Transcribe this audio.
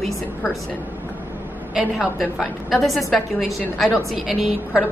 Police in person and help them find. Now this is speculation. I don't see any credible